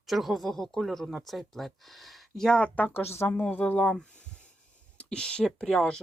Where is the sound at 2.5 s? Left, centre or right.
Left.